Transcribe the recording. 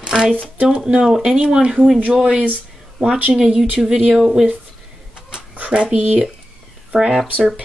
I don't know anyone who enjoys watching a YouTube video with crappy fraps or